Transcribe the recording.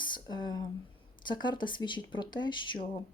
Ця карта свідчить про те, що